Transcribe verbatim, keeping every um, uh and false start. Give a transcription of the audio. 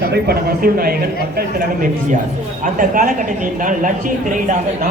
தமிழ் பட வசூல் நாயகன் மக்கள் திலகம் எம்ஜிஆர். அந்த காலகட்டத்தில் தான் லட்சிய திரையீடாக.